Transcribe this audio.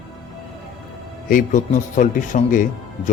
এই প্রত্নস্থলটির সঙ্গে।